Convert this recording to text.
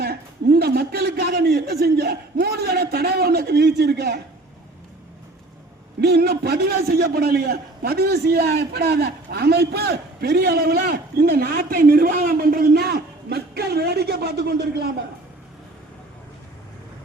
இந்த மக்களுக்காக நீ என்ன செஞ்ச? 3 தடவை தடை உனக்கு விதிச்சிருக்க. நீ இன்னும் பதிவே செய்யப்படலையே. பதிவு செய்யப்படாத அமைப்பு பெரிய அளவுல இந்த நாட்டை நிர்வாகம் பண்றதுன்னா மக்கள் வேடிக்கை பார்த்து கொண்டிருக்கலாமா?